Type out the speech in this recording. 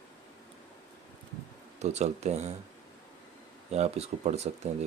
तो चलते हैं, यहाँ आप इसको पढ़ सकते हैं।